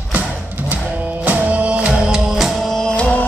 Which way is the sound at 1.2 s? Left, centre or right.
Right.